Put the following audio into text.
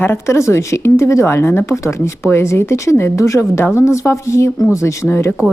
Характеризуючи індивідуальну неповторність поезії Тичини, дуже вдало назвав її музичною рікою.